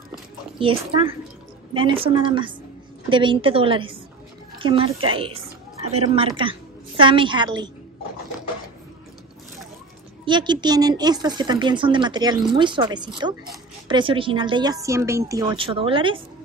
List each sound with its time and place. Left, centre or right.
0.6 s a woman's voice: right
10.2 s a woman's voice: centre